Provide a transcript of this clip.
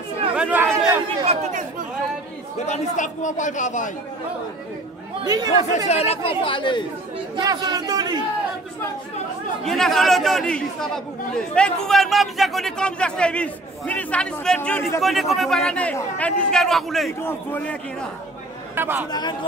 Me nou arete, nou pran tou dispozision. Me bann staff, kouma pou al travay? Profeser la, kouma pou ale? Li ena so loto, li. Li ena so loto, li. E gouvernman bizin kone kan bizin aste bis. Minis Alice Bethune, li kone konbien par lane enn bis gagn drwa roule. Laba.